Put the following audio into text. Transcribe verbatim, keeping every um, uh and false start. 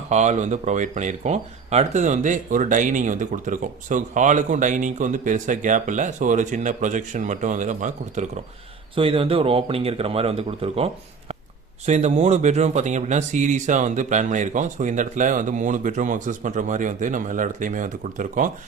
Hall வந்து provide பண்ணியிருக்கோம். அடுத்தது வந்து ஒரு டைனிங் வந்து கொடுத்துருக்கோம். ஸோ ஹாலுக்கும் டைனிங்க்கும் வந்து பெருசாக கேப் இல்லை. ஸோ ஒரு சின்ன ப்ரொஜெக்ஷன் மட்டும் வந்து நம்ம கொடுத்துருக்குறோம். ஸோ இது வந்து ஒரு ஓப்பனிங் இருக்கிற மாதிரி வந்து கொடுத்துருக்கோம். ஸோ இந்த மூணு பெட்ரூம் பார்த்தீங்க அப்படின்னா சீரீஸாக வந்து பிளான் பண்ணியிருக்கோம். ஸோ இந்த இடத்துல வந்து மூணு பெட்ரூம் அக்சஸ் பண்ணுற மாதிரி வந்து நம்ம எல்லா இடத்துலையுமே வந்து கொடுத்துருக்கோம்.